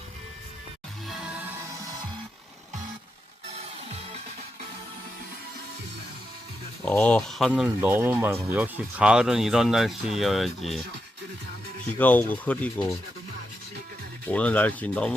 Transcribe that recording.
하늘 너무 맑고 역시 가을은 이런 날씨여야지. 비가 오고 흐리고 오늘 날씨 너무.